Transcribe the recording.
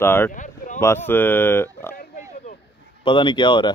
Start. बस पता नहीं क्या हो रहा है।